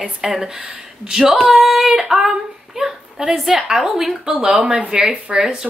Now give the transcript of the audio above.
Enjoyed. Yeah, that is it. I will link below my very first